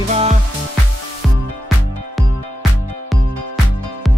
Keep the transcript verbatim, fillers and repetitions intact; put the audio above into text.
Va.